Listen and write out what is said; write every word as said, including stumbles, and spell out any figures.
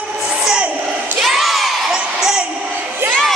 Say. Yeah! Say. Yeah!